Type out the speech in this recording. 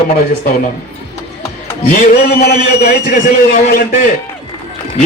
మనం చేస్తా ఉన్నాం. ఈ రోజు మనం ఈ యొక్క ఐచ్ఛిక సెలవు కావాలంటే.